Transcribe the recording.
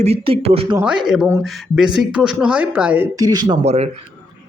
ভিত্তিক প্রশ্ন হয় এবং বেসিক প্রশ্ন হয় প্রায় 30 নম্বরের।